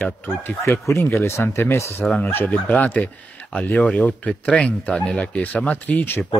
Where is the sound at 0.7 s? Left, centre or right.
Left.